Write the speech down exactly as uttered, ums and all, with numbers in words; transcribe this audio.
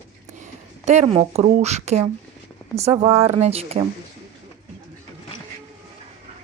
Термокружки, заварнички.